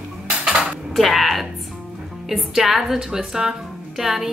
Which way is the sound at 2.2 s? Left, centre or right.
Centre.